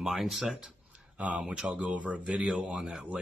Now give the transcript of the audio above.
Mindset, which I'll go over a video on that later.